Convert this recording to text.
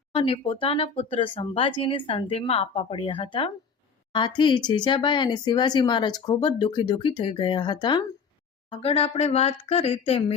અને પોતાના પુત્ર સંભાજીને સંધિમાં આપવા પડ્યા હતા. આથી જીજાબાઈ અને શિવાજી મહારાજ ખૂબ જ દુઃખી દુઃખી થઈ ગયા હતા. આગળ આપણે વાત કરી તેમ.